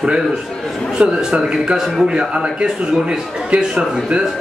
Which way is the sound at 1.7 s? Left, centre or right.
Centre.